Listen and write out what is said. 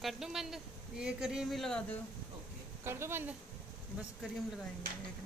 कर दूं बंद? ये क्रीम ही लगा दो। ओके। कर दो बंद। बस क्रीम लगाएंगे एक।